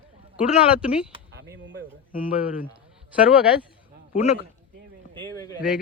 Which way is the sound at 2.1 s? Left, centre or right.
Left.